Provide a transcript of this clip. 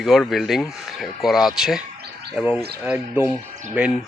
ঘর বিল্ডিং করা আছে এবং একদম মেইন।